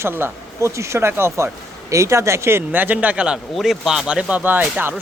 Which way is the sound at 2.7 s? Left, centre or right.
Right.